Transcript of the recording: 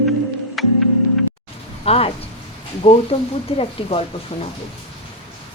আজ গৌতম বুদ্ধের একটি গল্প শোনাব।